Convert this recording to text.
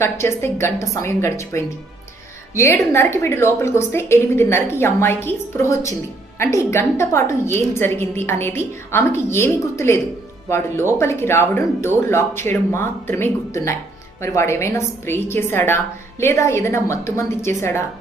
Cut చేస్తే గంట సమయం గడిచిపోయింది. 7:30కి వీడు లోపలికి వస్తే 8:30కి ఈ అమ్మాయికి స్పృహ వచ్చింది. అంటే ఈ గంట పాటు ఏం జరిగింది అనేది ఆమెకి ఏమీ గుర్తులేదు. వాడు లోపలికి రావడం, డోర్ లాక్ చేయడం మాత్రమే గుర్తున్నాయి. మరి వాడు ఏమైనా స్ప్రే చేశాడా లేదా ఏదైనా మత్తుమంది ఇచ్చేశాడా?